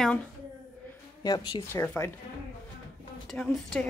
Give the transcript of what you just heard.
Down. Yep, she's terrified. Downstairs.